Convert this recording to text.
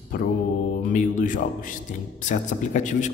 Pro meio dos jogos. Tem certos aplicativos.